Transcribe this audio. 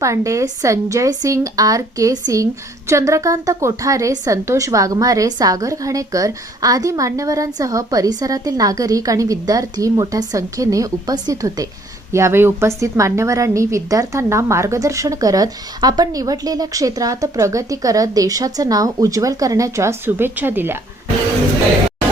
Pande, Sanjay Singh, R. K. Singh, Chandrakant Kothare, Santosh Waghmare, Sagar Ghanekar आदी मान्यवरांसह परिसरातील नागरिक आणि विद्यार्थी मोठ्या संख्येने उपस्थित होते. यावेळी उपस्थित मान्यवरांनी विद्यार्थ्यांना मार्गदर्शन करत आपण निवडलेल्या क्षेत्रात प्रगती करत देशाचं नाव उज्ज्वल करण्याच्या शुभेच्छा दिल्या.